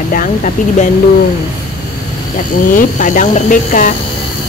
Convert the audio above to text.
Padang tapi di Bandung, yakni Padang Merdeka.